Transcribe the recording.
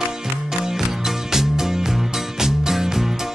(no speech)